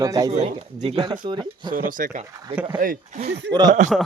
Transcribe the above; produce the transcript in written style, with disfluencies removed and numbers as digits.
Guys, Jigo. Soro seka. Ei, ora.